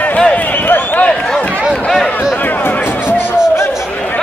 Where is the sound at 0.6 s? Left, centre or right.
Left.